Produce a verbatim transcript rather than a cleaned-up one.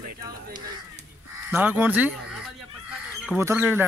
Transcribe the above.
نا کون سی کبوتر جیہڑے؟